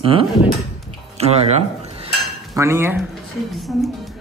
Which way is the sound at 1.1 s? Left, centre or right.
Right.